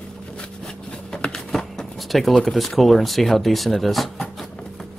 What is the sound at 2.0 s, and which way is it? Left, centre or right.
Speech, centre.